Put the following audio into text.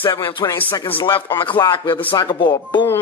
We have 28 seconds left on the clock. We have the soccer ball. Boom.